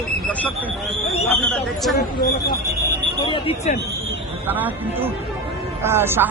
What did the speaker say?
দর্শক, আপনারা দেখছেন দিচ্ছেন তারা কিন্তু।